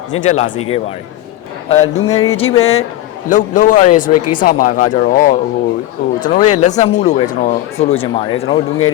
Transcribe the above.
ရင့်ကျက်လာစေခဲ့ပါတယ်။လူငယ်တွေကြီးပဲလှုပ်လှုပ်ရတယ်ဆိုတဲ့ကိစ္စမှာကကြတော့ဟိုကျွန်တော်တို့ရဲ့လတ်ဆတ်မှုလို့ပဲကျွန်တော်ဆိုလိုချင်ပါတယ်။ကျွန်တော်တို့လူငယ်